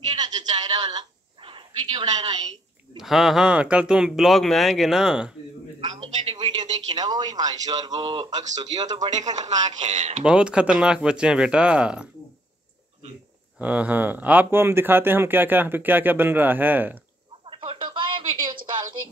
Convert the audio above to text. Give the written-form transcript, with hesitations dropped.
केड़ा जचायरा वाला वीडियो बना रहा है। हाँ हाँ, कल तुम ब्लॉग में आएंगे ना। हाँ, वो मैंने वीडियो देखी ना, वो हिमांशु और वो अक्सु की, वो तो बड़े खतरनाक हैं। बहुत खतरनाक बच्चे हैं बेटा। हाँ हाँ, आपको हम दिखाते हैं हम क्या क्या यहाँ पे क्या क्या बन रहा है। फोटो पाए वीडियो च कल, ठीक।